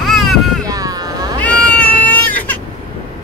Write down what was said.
Ja.